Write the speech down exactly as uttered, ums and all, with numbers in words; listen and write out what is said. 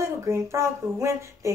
Little green frog who went big.